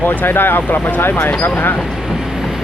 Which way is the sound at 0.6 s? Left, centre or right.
Left.